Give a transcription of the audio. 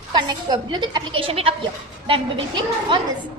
Connect to a Bluetooth application will appear. Then we will click on this.